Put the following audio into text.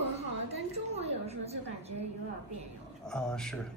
文好了，但中文有时候就感觉有点别扭。啊，是。